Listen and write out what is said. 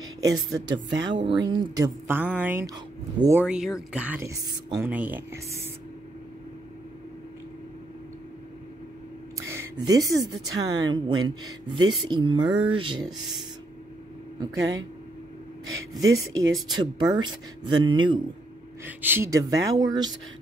As the devouring divine warrior goddess on a ass. This is the time when this emerges, okay? This is to birth the new. She devours.